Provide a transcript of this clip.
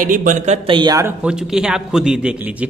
ID बनकर तैयार हो चुकी है, आप खुद ही देख लीजिए।